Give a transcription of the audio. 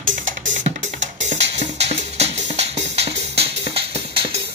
(no speech)